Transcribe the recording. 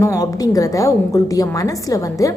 அப்படிங்கிறத உங்களுடைய மனசில் வந்து